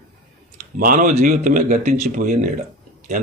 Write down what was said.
మానవ జీవితమే గతించిపోయే నీడ.